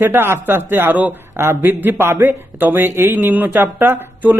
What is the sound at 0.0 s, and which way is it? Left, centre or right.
Speech, right.